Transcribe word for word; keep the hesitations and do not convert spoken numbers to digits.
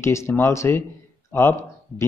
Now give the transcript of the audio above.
के इस्तेमाल से आप।